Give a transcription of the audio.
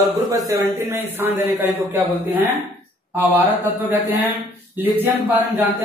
और ग्रुप 17 में स्थान देने का इनको क्या बोलते हैं? आवारा तत्व कहते हैं। लिथियम के बारे में जानते हैं।